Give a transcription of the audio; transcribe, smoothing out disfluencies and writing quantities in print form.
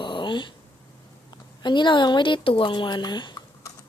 อันนี้เรายังไม่ได้ตวงมานะ